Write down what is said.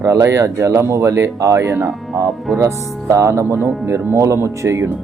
ప్రళయ జలము వలె ఆయన ఆ పురస్థానమును నిర్మూలము చేయును.